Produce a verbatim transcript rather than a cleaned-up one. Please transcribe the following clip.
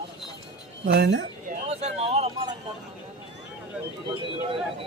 అయినా.